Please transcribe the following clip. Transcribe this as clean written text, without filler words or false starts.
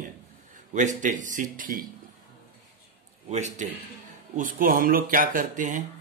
Wastage, सिट्ठी wastage, उसको हम लोग क्या करते हैं?